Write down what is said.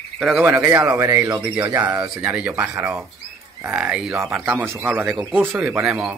Pero que bueno, que ya lo veréis los vídeos, ya enseñaré yo pájaros y los apartamos en su jaula de concurso y le ponemos.